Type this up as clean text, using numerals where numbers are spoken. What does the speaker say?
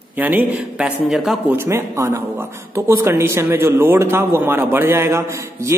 यानी पैसेंजर का कोच में आना होगा। तो उस कंडीशन में जो लोड था वो हमारा बढ़ जाएगा। ये।